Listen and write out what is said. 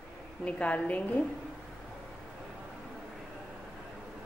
निकाल लेंगे।